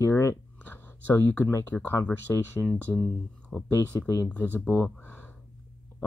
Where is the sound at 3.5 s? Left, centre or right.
Left.